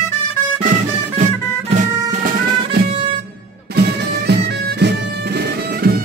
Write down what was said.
(no speech)